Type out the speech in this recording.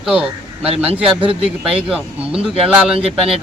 మరి మంచి అభివృద్ధికి పైకి ముందుకు వెళ్ళాలని చెప్పి.